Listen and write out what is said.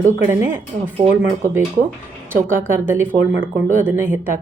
ಎರಡು ಕಡೆನೇ ಫೋಲ್ಡ್ ಮಾಡ್ಕೋಬೇಕು. ಚೌಕಾಕಾರದಲ್ಲಿ ಫೋಲ್ಡ್ ಮಾಡಿಕೊಂಡು ಅದನ್ನು.